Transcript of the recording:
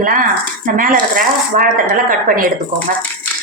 இந்த மேலே இருக்கிற வாழைத்தண்டெல்லாம் கட் பண்ணி எடுத்துக்கோங்க.